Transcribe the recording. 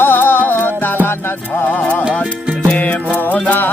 দালান ঘর রে মোনা।